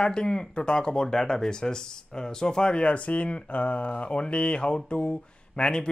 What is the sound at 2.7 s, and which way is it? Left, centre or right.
Speech, left.